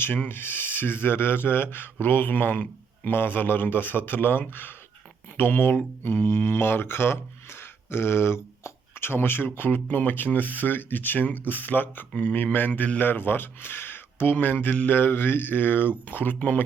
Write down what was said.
İçin sizlere Rossmann mağazalarında satılan Domol marka çamaşır kurutma makinesi için ıslak mendiller var. Bu mendilleri kurutma